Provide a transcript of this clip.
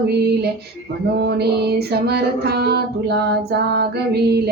म्हणून समर्था तुला जागविले.